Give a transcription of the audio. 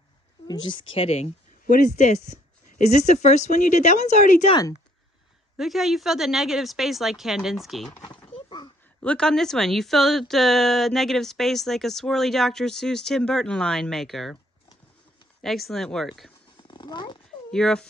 I'm just kidding. What is this? Is this the first one you did? That one's already done. Look how you filled the negative space like Kandinsky. Look on this one. You filled the negative space like a swirly Dr. Seuss Tim Burton line maker. Excellent work. What? You're a